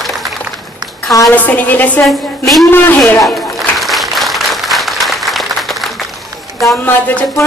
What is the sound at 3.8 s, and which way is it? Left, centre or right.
Applause, centre.